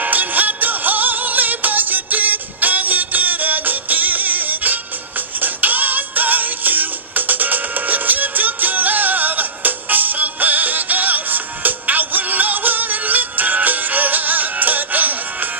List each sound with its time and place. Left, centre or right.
0.0 s music: right